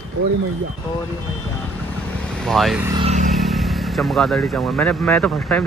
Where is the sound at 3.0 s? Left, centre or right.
Right.